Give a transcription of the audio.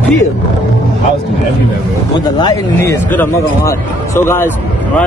Here. I was doing everywhere, bro. Well, the lighting in here is good, I'm not gonna lie. So guys, right.